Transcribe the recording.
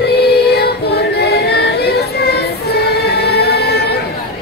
Río por ver a Dios nacer.